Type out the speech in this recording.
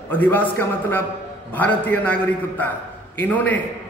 अधिवास का मतलब भारतीय नागरिकता। इन्होंने।